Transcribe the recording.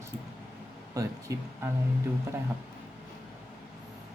คลิป เปิดคลิปอะไรดูก็ได้ครับ